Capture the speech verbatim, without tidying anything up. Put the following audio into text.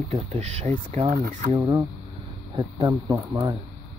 Doch der Scheiß gar nichts hier, oder? Verdammt nochmal.